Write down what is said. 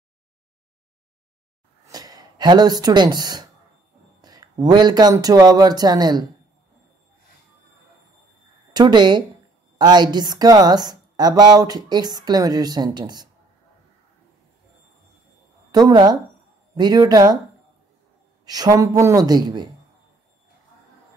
Hello students, welcome to our channel. Today I discuss about exclamatory sentence. তোমরা ভিডিওটা সম্পূর্ণ দেখবে।